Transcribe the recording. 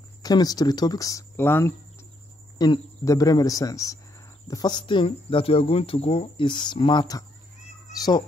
Chemistry topics learned in the primary science. The first thing that we are going to go is matter. So.